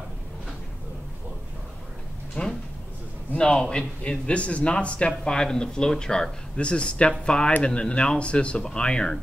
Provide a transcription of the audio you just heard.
No, this is not step 5 in the flow chart. This is step 5 in the analysis of iron.